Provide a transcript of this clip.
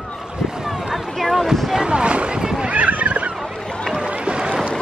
I have to get all the sand off.